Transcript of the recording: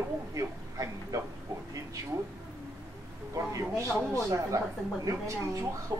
Dấu hiệu hành động của Thiên Chúa. Con hiểu Đây có mùi sâu xa rằng từng bậc như thế nếu chính này. Chúa không.